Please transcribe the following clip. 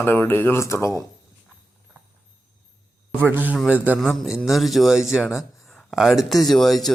നടപടികൾ തുടങ്ങും. പെൻഷൻ വിതരണം ഇന്നൊരു ചൊവ്വാഴ്ചയാണ്. അടുത്ത ചൊവ്വാഴ്ച.